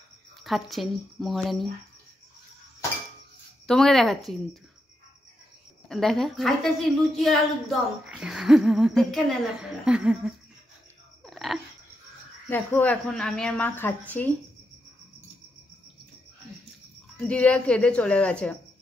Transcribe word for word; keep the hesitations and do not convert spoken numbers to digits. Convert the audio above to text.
খাচ্ছেন মহারানী, তোমাকে দেখাচ্ছি কিন্তু, দেখা। খাইতেছি লুচি আর আলুর দম, দেখে নেন আপনারা। দেখো এখন আমি আর মা খাচ্ছি, দিদা খেতে চলে গেছে।